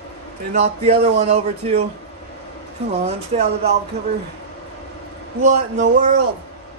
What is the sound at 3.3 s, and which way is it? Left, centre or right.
Speech, right.